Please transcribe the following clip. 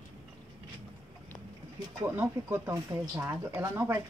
Não ficou tão pesado. Ela não vai